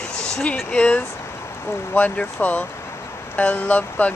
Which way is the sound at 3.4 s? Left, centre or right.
Left.